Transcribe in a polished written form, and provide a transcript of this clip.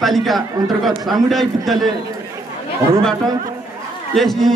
पालिका अन्तर्गत सामुदायिक विद्यालयहरूबाट।